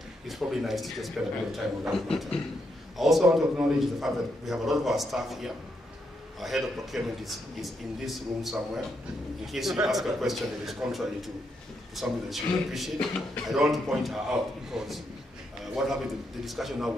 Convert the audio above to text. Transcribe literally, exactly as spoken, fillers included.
It's probably nice to just spend a bit of time on that matter. I also want to acknowledge the fact that we have a lot of our staff here. Our head of procurement is, is in this room somewhere. In case you ask a question that is contrary to, to something that she would appreciate. I don't want to point her out because uh, what happened, the, the discussion now.